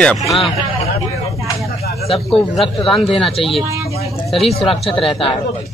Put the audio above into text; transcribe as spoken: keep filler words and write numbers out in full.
हाँ, सबको रक्तदान देना चाहिए, शरीर सुरक्षित रहता है।